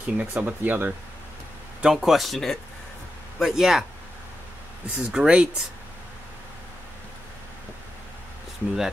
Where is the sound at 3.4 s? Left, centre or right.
Centre.